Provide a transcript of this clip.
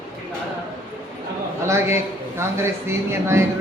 అలాగే కాంగ్రెస్ సీనియర్ నాయకులు.